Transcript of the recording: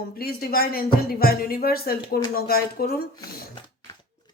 Please divine angel, divine universe, help করুন ও guide করুন।